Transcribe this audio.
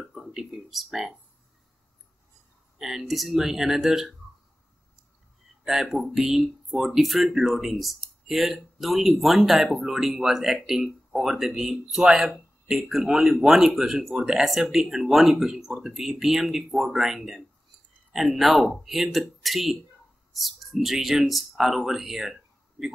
20 feet span. And this is my another type of beam for different loadings. Here the only one type of loading was acting over the beam, so I have taken only one equation for the SFD and one equation for the BMD for drawing them. And now here the three regions are over here.